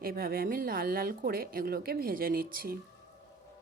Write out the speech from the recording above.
এভাবে আমি লাল লাল করে এগুলোকে ভেজে নিচ্ছি।